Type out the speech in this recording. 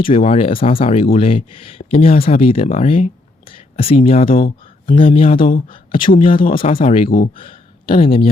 ကြွယ်ဝတဲ့အစားအစာတွေကိုလည်းများများစားပေးသင့်ပါတယ်။အဆီများသောအငန်များသောအချိုများသောအစားအစာတွေကိုတတ်နိုင်သမျှ။